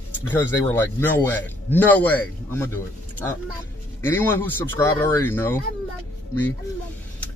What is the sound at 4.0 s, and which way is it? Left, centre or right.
Speech, centre.